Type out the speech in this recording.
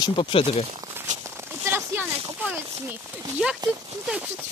Po przerwie. I teraz Janek, opowiedz mi, jak ty tutaj przed